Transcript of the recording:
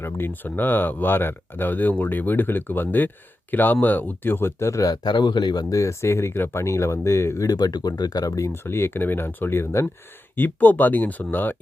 அப்படின்னு சொன்னால் வாரார். அதாவது உங்களுடைய வீடுகளுக்கு வந்து கிராம உத்தியோகத்தர் தரவுகளை வந்து சேகரிக்கிற பணியில் வந்து ஈடுபட்டு கொண்டிருக்கார் அப்படின்னு சொல்லி ஏற்கனவே நான் சொல்லியிருந்தேன். இப்போ பார்த்தீங்கன்னு சொன்னால்